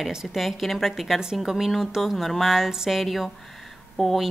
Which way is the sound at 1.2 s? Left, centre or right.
Centre.